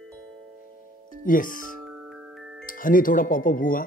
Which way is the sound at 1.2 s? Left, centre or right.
Left.